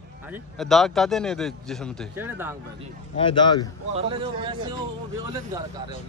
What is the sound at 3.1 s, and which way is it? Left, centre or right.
Speech, centre.